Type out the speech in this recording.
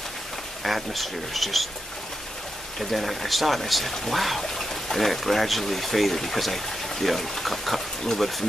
Atmosphere is just, and then I saw it and I said, wow. And then it gradually faded because I, you know, a little bit.